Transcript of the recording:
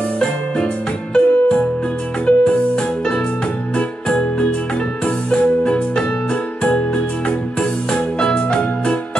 (no speech)